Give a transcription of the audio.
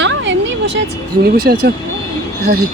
এমনি বসে আছি। এমনি বসে আছো? আরে।